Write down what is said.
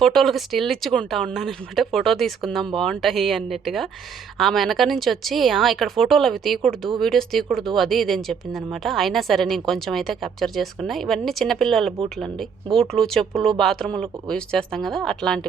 ఫోటోలకు still ఇచ్చుకుంటా ఉన్నాను అనమాట. ఫోటో తీసుకుందాం బాగుంటాయి అన్నట్టుగా. ఆమె వెనక నుంచి వచ్చి ఇక్కడ ఫోటోలు అవి తీయకూడదు, వీడియోస్ తీయకూడదు అది ఇది అని చెప్పింది అనమాట. అయినా సరే నేను కొంచెం అయితే క్యాప్చర్ చేసుకున్నా. ఇవన్నీ చిన్నపిల్లల బూట్లు అండి. బూట్లు, చెప్పులు, బాత్రూములు యూస్ చేస్తాం కదా అట్లాంటివి.